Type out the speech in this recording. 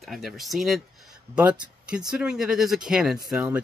I've never seen it, but considering that it is a Cannon film, it